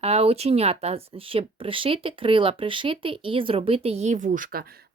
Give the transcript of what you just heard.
Оченята ще пришити, крила пришити і зробити їй вушка.